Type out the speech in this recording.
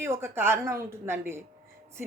ఒక కారణం ఉంటుందండి.